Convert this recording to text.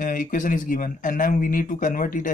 equation is given, and now we need to convert it.